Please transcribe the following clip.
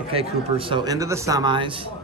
Okay, Cooper, so into the semis.